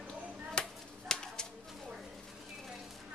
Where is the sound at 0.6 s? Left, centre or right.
Centre.